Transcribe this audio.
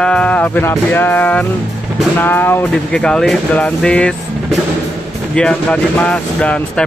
Alvin Apian, Now, Dimki Kalif, Delantis, Gian Kadimas, dan Step.